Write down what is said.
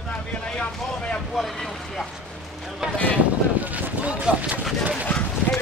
Vielä ihan 3,5 minuuttia.